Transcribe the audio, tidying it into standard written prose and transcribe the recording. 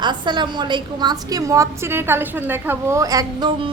আসসালামু আলাইকুম। আজকে মপ চেনের কালেকশন দেখাবো, একদম।